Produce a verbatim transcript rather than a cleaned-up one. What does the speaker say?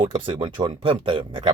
กับสื่อมวลชนเพิ่มเติมนะครับ